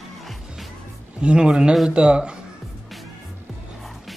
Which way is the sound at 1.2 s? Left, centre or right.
Centre.